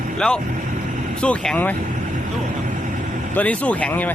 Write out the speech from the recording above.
แล้วสู้แข็งไหม สู้ครับ ตัวนี้สู้แข็งใช่ไหม